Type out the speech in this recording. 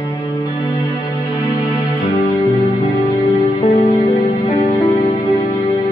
(no speech)